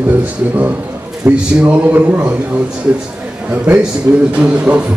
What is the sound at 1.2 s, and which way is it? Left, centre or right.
A man's voice, centre.